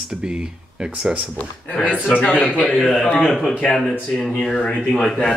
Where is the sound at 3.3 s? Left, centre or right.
Centre.